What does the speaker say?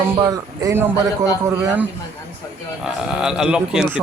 এই নম্বরে কল করবেন। A lock hian.